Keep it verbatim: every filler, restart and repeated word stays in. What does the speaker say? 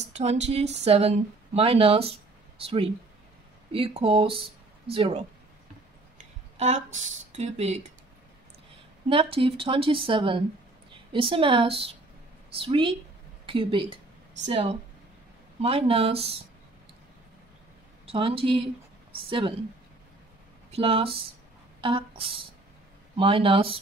twenty-seven minus three equals zero. X cubic negative twenty-seven is same as three cubic, so minus twenty-seven plus x minus.